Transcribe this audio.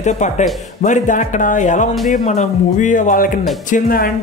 అయితే పడ్డాయి. మరి అక్కడ ఎలా ఉంది మన మూవీ, వాళ్ళకి నచ్చిందా?